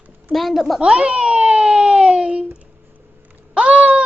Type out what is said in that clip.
Ben de bak. Ay! Aa!